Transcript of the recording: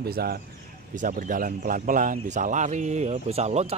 Bisa berjalan pelan-pelan, bisa lari, ya, bisa loncat.